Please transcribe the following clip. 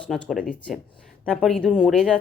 তছনছ করে দিচ্ছে। তারপর ইঁদুর মরে যাচ্ছে।